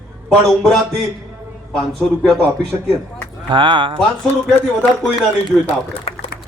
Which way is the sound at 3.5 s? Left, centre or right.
Right.